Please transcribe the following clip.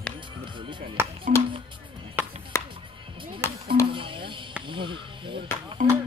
Είναι πολύ καλή αυτή.